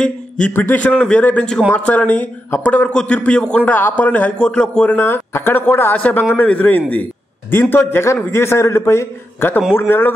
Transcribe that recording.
ఈ పిటిషన్లను వేరే బెంచ్కు మార్చాలని, అప్పటి వరకు తీర్పు ఇవ్వకుండా ఆపాలని హైకోర్టులో కోరినా అక్కడ కూడా ఆశాభంగమే ఎదురైంది. దీంతో జగన్, విజయసాయిరెడ్డిపై గత 3 నెలలుగా